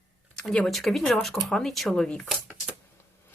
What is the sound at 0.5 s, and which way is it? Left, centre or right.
A woman's voice, centre.